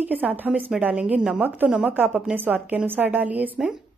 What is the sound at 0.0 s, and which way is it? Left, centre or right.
A woman's voice, centre.